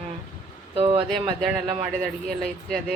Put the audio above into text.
So ಅದೇ ಮಧ್ಯಾಹ್ನ ಎಲ್ಲ ಮಾಡಿದ ಅಡುಗೆ ಎಲ್ಲ ಐತ್ರಿ ಅದೇ.